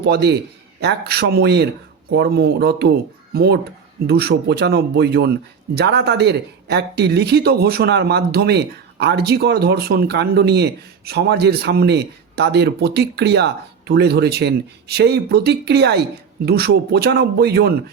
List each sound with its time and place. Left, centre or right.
0.0 s speech: right